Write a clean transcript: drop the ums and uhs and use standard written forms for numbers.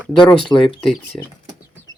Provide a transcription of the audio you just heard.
Дорослої птиці.